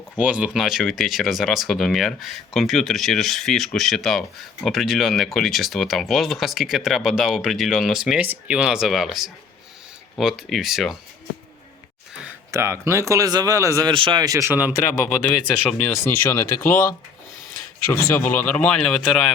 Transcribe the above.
Воздух почав йти через расходомер. Комп'ютер через фішку считав определенне количество там воздуха, скільки треба, дав определенну смесь, і вона завелася. От і все. Так, ну і коли завели, завершаючи, що нам треба подивитися, щоб у нас нічого не текло, щоб все було нормально, витираємо.